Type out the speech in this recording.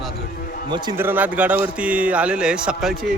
मच्छिंद्रनाथ गडावरती आलेलो आहे. सकाळचे.